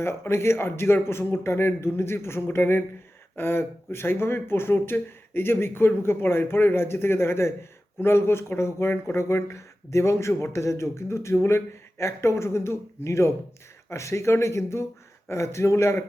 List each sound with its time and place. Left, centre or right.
0.0 s speech: left